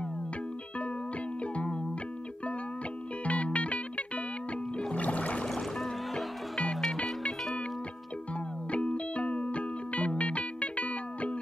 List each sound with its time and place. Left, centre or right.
1.4 s music: left
3.3 s music: left
5.5 s music: centre
6.1 s music: left
6.7 s music: centre
8.7 s music: left